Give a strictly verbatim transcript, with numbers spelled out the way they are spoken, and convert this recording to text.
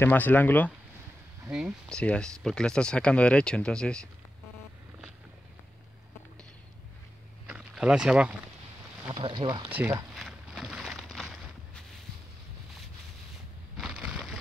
Más el ángulo. Sí. Sí, es porque la estás sacando derecho, entonces. Jala hacia abajo. Ah, para hacia abajo. Sí. Está.